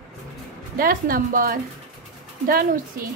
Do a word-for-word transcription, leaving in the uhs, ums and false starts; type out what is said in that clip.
દસ નંબર ધનુષ છે.